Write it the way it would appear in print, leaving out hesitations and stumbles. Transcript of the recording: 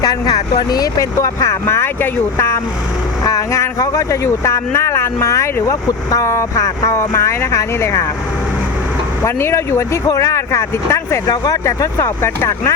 กันค่ะ ตัวนี้เป็นตัวผ่าไม้จะอยู่ตาม งานเขาก็จะอยู่ตามหน้าลานไม้หรือว่าขุดตอผ่าตอไม้นะคะนี่เลยค่ะ วันนี้เราอยู่กันที่โคราชค่ะ ติดตั้งเสร็จเราก็จะทดสอบกันจากหน้า